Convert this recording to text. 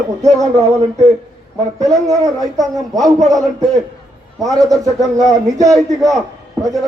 ఉద్యోగాలు రావాలంటే, మన తెలంగాణ రైతాంగం బాగుపడాలంటే పారదర్శకంగా, నిజాయితీగా ప్రజల.